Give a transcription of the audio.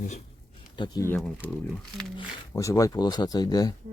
Так і є, воно по рулю. Ось бать, полоса ця йде.